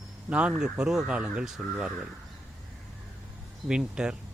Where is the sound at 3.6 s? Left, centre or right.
Centre.